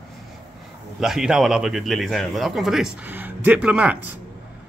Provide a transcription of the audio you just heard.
Like, you know I love a good lilies anyway, but I've gone for this. Diplomat.